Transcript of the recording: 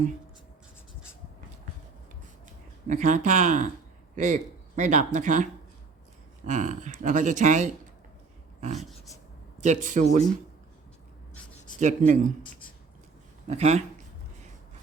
นะคะ ถ้าเลขไม่ดับนะคะ เราก็จะใช้70 71นะคะ